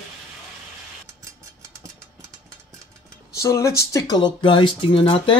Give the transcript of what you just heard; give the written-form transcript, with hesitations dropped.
So let's take a look, guys. Tingnan natin.